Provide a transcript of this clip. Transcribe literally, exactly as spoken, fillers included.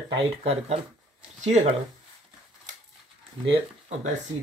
Tight कर कर सीधे खड़े हो ले और बस सीधे।